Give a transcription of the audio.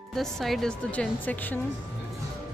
This side is the gents section.